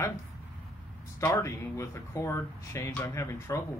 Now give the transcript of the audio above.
I'm starting with a chord change I'm having trouble